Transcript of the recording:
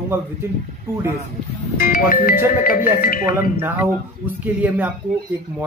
With in 2 days में। और future में कभी ऐसी प्रॉब्लम ना हो उसके लिए मैं आपको एक।